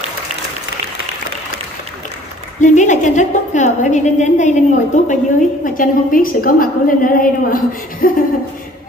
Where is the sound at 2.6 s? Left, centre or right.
Left.